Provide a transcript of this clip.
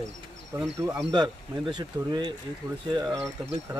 परंतु आमदार महेंद्र शेठ थोरवे हे थोडेसे तब्येत खराब.